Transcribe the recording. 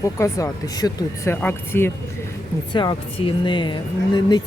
Показати, що тут це акції, ні, це акції не.